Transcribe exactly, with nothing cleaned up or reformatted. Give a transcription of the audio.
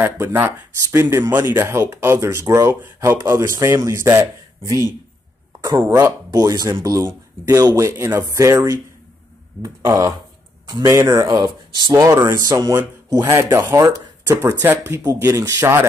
But not spending money to help others grow, help others' families that the corrupt boys in blue deal with in a very uh, manner of slaughtering someone who had the heart to protect people getting shot at.